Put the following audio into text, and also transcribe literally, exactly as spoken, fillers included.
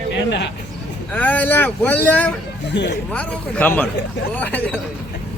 Khaman.